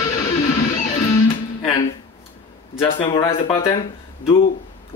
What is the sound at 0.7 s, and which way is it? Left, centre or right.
Music, left.